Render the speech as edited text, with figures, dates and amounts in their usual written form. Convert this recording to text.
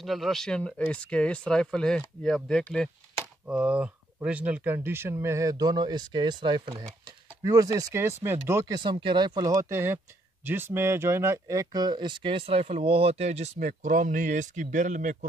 Original Russian SKS rifle है, ये आप देख लें, ओरिजिनल कंडीशन में है, दोनों SKS rifle है। व्यूअर्स, SKS में दो किस्म के राइफल होते हैं, जिसमें जो है ना एक SKS rifle वो होते हैं जिसमें क्रोम नहीं है, इसकी बैरल में।